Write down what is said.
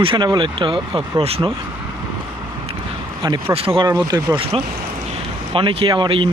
কোয়েশনেবল একটা প্রশ্ন, মানে প্রশ্ন করার মতোই প্রশ্ন। অনেকেই আমার।